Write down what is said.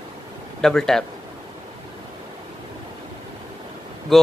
Double tap. Go.